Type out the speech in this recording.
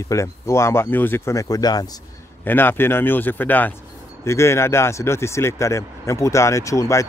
People them. We want about music for make we dance. They not play no music for dance. You go in a dance, the dirty selector them, and put on a tune. By